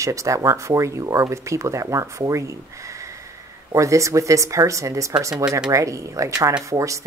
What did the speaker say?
That weren't for you, or with people that weren't for you, or this with this person wasn't ready, like trying to force.